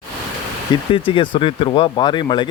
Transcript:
ಇತ್ತೀಚೆಗೆ ಸುರಿಯುತ್ತಿರುವ ಭಾರೀ ಮಳೆಗೆ.